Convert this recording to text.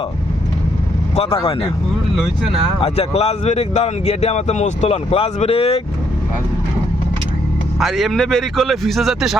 কথা কয় না। লইছে না। আচ্ছা, ক্লাস ব্রেক দাঁড়ান, গিয়ে আমার তো মস্তলন ক্লাস ব্রেক। আর এমনি ব্রেক করলে ফিসে যাতে।